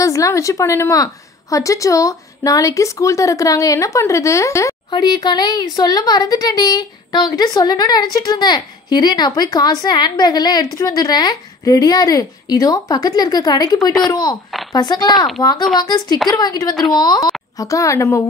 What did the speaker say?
எல்லாம் வச்சு பண்ணணுமா? அச்சச்சோ, நாளைக்கு ஸ்கூல் திறக்கிறாங்க, என்ன பண்றது? அடியே கலை, சொல்ல மறந்துட்டேன்டி. நான் உன்கிட்ட சொல்லணும்னு நினைச்சிட்டு இருந்தேன். இரு, நான் போய் காசு ஹேண்ட்பேக் எல்லாம் எடுத்துட்டு வந்துடுறேன். ரெடியாரு, இதோ பக்கத்துல இருக்க கடைக்கு போயிட்டு வருவோம். பசங்களா வாங்க வாங்க, ஸ்டிக்கர் வாங்கிட்டு வந்துருவோம். அக்கா, நம்ம